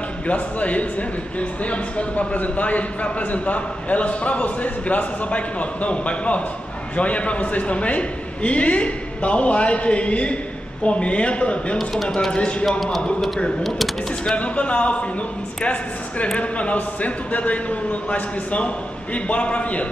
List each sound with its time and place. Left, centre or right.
0.3 s speech: left
11.8 s speech: centre
12.3 s a man's voice: left
13.6 s typing: centre
14.3 s speech: left